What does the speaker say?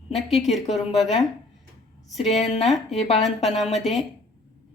नक्की खीर करून बघा. स्त्रियांना हे बाळंतपणामध्ये.